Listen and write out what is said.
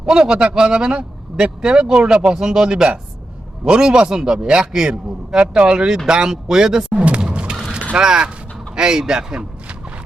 কোনো কথা কওয়া যাবে না, দেখতে হবে গরুটা পছন্দ হলে ব্যাস, গরু পছন্দ হবে, একের গরু। একটা অলরেডি দাম কয়ে দিচ্ছে। দাঁড়া, এই দেখেন।